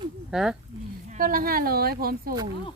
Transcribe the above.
ฮะ ต้นละ500พร้อมส่ง